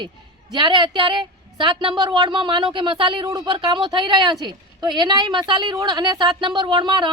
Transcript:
જ્યારે અત્યારે 7 નંબર વોર્ડમાં માનો કે મસાલી રોડ ઉપર કામો થઈ રહ્યા છે, તો એના મસાલી રોડ અને 7 નંબર વોર્ડમાં.